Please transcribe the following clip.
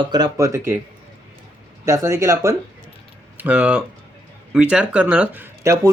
11 पदके, त्याचा देखील आपण विचार करणार आहोत. त्यापूर्वी.